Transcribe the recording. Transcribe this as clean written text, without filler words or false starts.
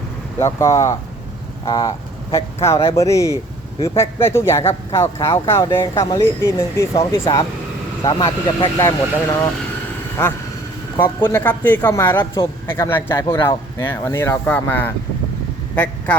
แล้วก็ แพ็คข้าวไรเบอรี่หรือแพ็คได้ทุกอย่างครับข้าวขาวข้าวแดงข้าวมะลิที่ 1 ที่ 2 ที่ 3 สามารถที่จะแพ็คได้หมดนะพี่น้อง อ่ะ ขอบคุณนะครับที่เข้ามารับชมให้กำลังใจพวกเราเนี่ยวันนี้เราก็มา แพ็คข้าว